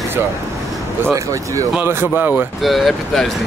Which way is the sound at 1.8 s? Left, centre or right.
Right.